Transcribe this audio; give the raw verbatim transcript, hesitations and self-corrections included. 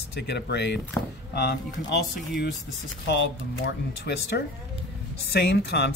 To get a braid. Um, you can also use, this is called the Morton Twister. Same concept.